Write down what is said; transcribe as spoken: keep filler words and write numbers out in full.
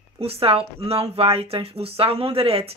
O sal não vai, o sal não derrete.